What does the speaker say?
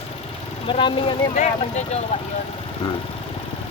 Maraming ano yan, maraming Magjojowa yun.